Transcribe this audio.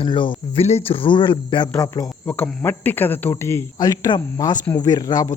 లో village rural back drop లో ఒక మట్టి కథతోటి ultra mass movie రాబోతుంది.